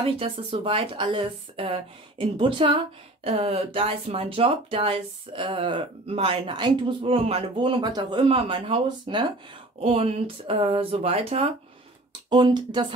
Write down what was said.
Ich, das ist soweit alles in Butter. Da ist mein Job, da ist meine Eigentumswohnung, meine Wohnung, was auch immer, mein Haus, ne? Und so weiter. Und das